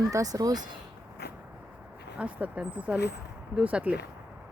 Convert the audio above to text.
तास रोज असतात त्यांचं चालू दिवसातले.